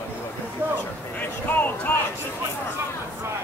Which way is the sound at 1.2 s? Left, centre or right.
Left.